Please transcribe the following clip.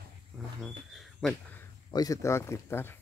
Ajá. Bueno, hoy se te va a quitar.